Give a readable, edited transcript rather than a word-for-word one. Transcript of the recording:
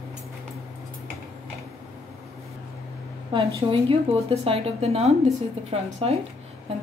I am showing you both the side of the naan. This is the front side and